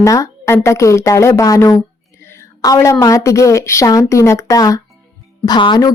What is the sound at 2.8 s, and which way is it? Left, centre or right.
A woman's voice, left.